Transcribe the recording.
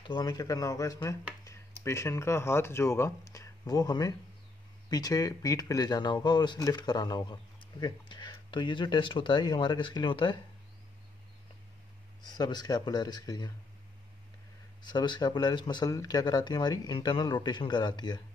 तो हमें क्या करना होगा, इसमें पेशेंट का हाथ जो होगा वो हमें पीछे पीठ पे ले जाना होगा और उसे लिफ्ट कराना होगा। ओके, तो ये जो टेस्ट होता है ये हमारा किसके लिए होता है, सब स्कैपुलरिस के लिए। सब स्कैपुलरिस मसल क्या कराती है, हमारी इंटरनल रोटेशन कराती है।